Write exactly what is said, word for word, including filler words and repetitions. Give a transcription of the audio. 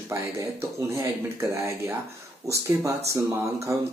पाए गए तो उन्हें एडमिट कराया गया। उसके बाद सलमान खान।